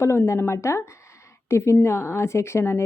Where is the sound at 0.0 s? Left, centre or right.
Left.